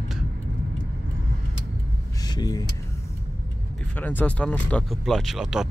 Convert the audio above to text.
Și diferența asta nu știu dacă place la toată.